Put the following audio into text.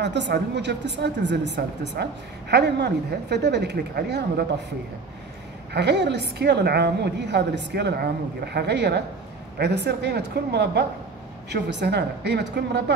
تصعد الموجب 9، تنزل السالب 9. حاليا ما أريدها، ف double click عليها عمود اطفيها. حغير ال scale العامودي، هذا ال scale العامودي راح أغيره بحيث يصير قيمة كل مربع، شوف هسه هنا قيمة كل مربع.